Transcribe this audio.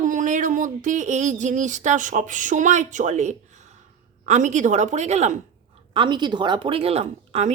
মনের মধ্যে এই জিনিসটা সবসময় চলে, আমি কি ধরা পড়ে গেলাম, আমি কি ধরা পড়ে গেলাম, আমি।